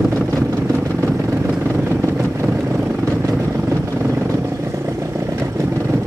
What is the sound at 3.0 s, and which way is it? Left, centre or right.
Vehicle, right.